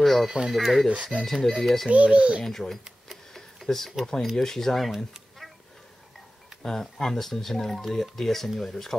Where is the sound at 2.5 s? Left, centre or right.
Centre.